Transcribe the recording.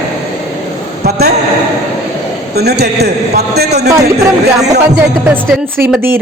10 98 10 98. Pallippuram ഗ്രാമപഞ്ചായത്ത് president Shrimati.